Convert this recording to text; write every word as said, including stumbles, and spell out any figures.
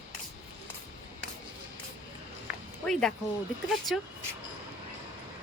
ওই দেখো, দেখতে পাচ্ছ?